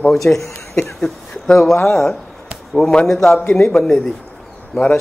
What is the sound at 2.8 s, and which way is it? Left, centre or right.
A man's voice, centre.